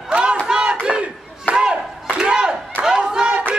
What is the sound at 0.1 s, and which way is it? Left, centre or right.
Battle cry, centre.